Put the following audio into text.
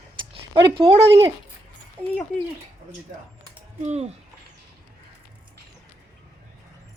அப்படி போடாதீங்க. ஐயோ ஐயோ. ம்.